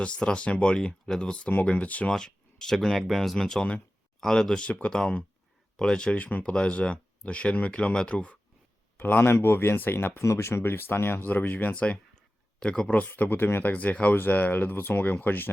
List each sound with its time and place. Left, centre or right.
0.0 s speech: centre
2.1 s speech: centre
9.0 s a man's voice: left
10.2 s speech: left
12.5 s speech: centre
13.0 s speech: left